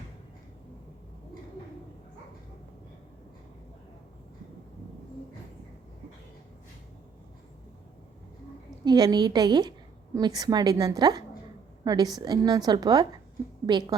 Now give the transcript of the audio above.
ಈಗ ನೀಟಾಗಿ ಮಿಕ್ಸ್ ಮಾಡಿದ ನಂತರ ನೋಡಿ, ಇನ್ನೊಂದು ಸ್ವಲ್ಪ ಬೇಕು.